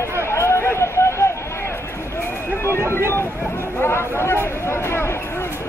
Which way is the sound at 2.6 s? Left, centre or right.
Left.